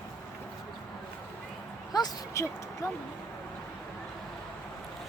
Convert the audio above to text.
Nasıl tutacaktık lan bunu?